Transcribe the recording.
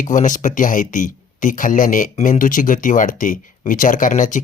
एक वनस्पती आहे ती. ती खाल्ल्याने मेंदूची गती वाढते, विचार करण्याची.